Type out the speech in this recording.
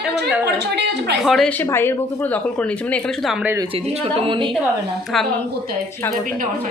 ঘরে এসে ভাইয়ের বউকে পুরো দখল করে নিয়েছে, মানে এখানে শুধু আমরাই রয়েছি, যে ছোট মনি, আমি। করতে হয়, ফিঙ্গারপ্রিন্টটা অন।